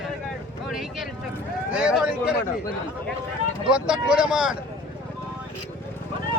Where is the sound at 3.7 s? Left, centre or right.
Centre.